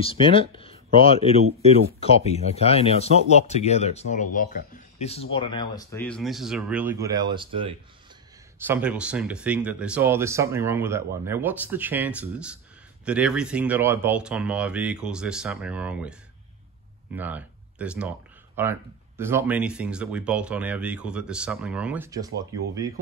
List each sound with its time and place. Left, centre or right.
0.0 s speech: centre